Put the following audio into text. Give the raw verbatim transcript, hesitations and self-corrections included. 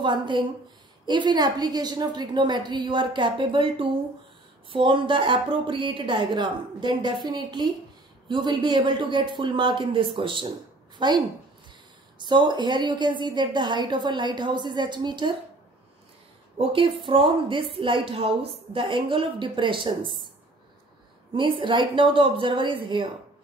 One thing, if in application of trigonometry you are capable to form the appropriate diagram, then definitely you will be able to get full mark in this question. Fine. So here you can see that the height of a lighthouse is h meter. Okay, from this lighthouse, the angle of depressions means right now the observer is here.